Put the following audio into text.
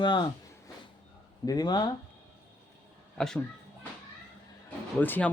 দিদিমা, দিদিমা আসুন। বলছি।